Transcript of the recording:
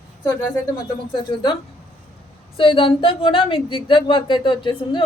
So dress అయితే మొత్తం ఒకసారి చూద్దాం. సో ఇదంతా కూడా మీకు జిగ్జాగ్ వర్క్ అయితే వచ్చేసింది.